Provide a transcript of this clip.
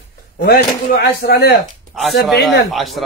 وهذه نقولوا 10000، 70000. 10.